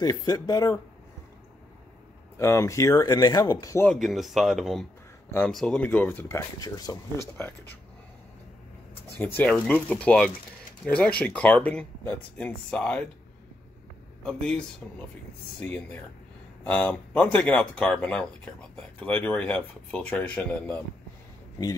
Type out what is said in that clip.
They fit better here, and they have a plug in the side of them. So let me go over to the package here. So here's the package. So you can see I removed the plug. There's actually carbon that's inside of these. I don't know if you can see in there. But I'm taking out the carbon. I don't really care about that because I do already have filtration and media.